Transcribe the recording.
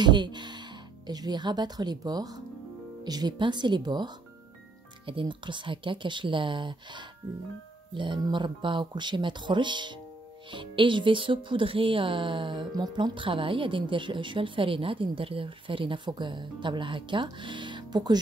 Je vais rabattre les bords, je vais pincer les bords. غادي نقرص هكا كاش المربى وكل شيء ما تخرجش. Et je vais saupoudrer mon plan de travail. غادي ندير شوية الفرينة، غادي ندير الفرينة فوق الطابله هكا pour que.